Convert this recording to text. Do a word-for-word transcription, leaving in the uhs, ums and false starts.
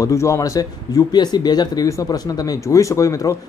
વધુ જોવા મળશે. યુપીએસસી બે હજાર ત્રેવીસનો પ્રશ્ન તમે જોઈ શકો છો મિત્રો.